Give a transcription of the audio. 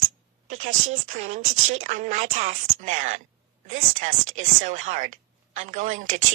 Because she's planning to cheat on my test. Man. This test is so hard. I'm going to cheat.